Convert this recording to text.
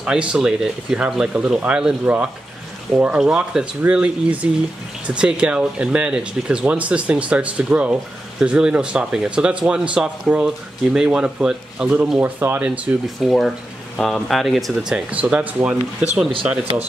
Isolate it if you have like a little island rock or a rock that's really easy to take out and manage, because once this thing starts to grow, there's really no stopping it. So that's one soft coral you may want to put a little more thought into before adding it to the tank. So that's one. This one beside it's also